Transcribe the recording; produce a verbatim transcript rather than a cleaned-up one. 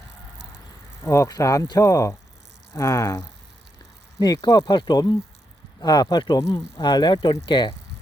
ออกสามช่อ อ่า นี่ก็ผสม อ่าผสมอ่าแล้วจนแก่